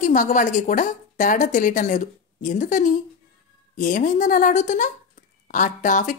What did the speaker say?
మగవాళ్ళకి కూడా తేడా తెలియటం లేదు. ఎందుకని? ఏమైందని అలా అడుగుతున్నా? ఆ ట్రాఫిక్.